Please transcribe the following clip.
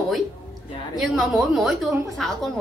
Muỗi. Nhưng mà muỗi tôi không có sợ con.